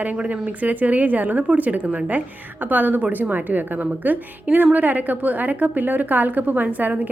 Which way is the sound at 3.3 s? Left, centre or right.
Right.